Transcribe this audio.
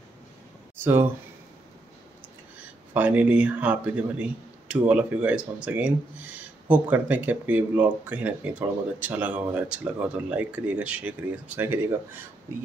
So finally happy Diwali to all of you guys once again. Hope करते हैं कि आपको ये व्लॉग कहीं ना कहीं थोड़ा बहुत अच्छा लगा होगा। अच्छा लगा हो तो लाइक करिएगा, शेयर करिएगा, सब्सक्राइब करिएगा।